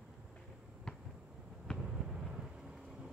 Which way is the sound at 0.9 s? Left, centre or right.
Centre.